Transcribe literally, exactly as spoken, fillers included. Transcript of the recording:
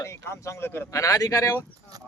काम चांगलं करत. आणि अधिकाऱ्यावर?